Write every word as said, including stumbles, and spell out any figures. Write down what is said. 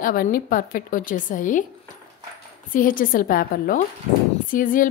అవన్నీ పర్ఫెక్ట్ వచ్చేసాయి సిహెచ్ఎస్ఎల్ పేపర్లో. సీజీఎల్.